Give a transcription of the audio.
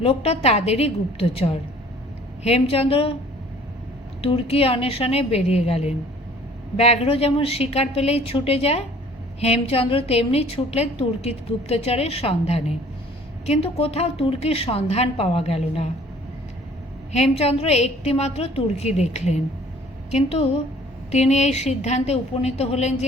লোকটা তাদেরই গুপ্তচর। হেমচন্দ্র তুর্কি অন্বেষণে বেরিয়ে গেলেন। ব্যাঘ্র যেমন শিকার পেলেই ছুটে যায়, হেমচন্দ্র তেমনি ছুটলেন তুর্কি গুপ্তচরের সন্ধানে। কিন্তু কোথাও তুর্কির সন্ধান পাওয়া গেল না। হেমচন্দ্র একটিমাত্র তুর্কি দেখলেন, কিন্তু তিনি এই সিদ্ধান্তে উপনীত হলেন যে।